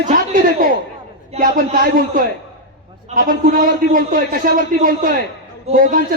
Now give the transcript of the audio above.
झाक के देखो की आपण काय बोलतोय, आपण कुणावरती बोलतोय, कशावरती बोलतोय. दोघांच्या.